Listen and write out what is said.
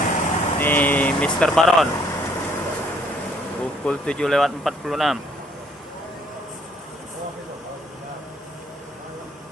Ini Mr. Baron. Pukul 7.46.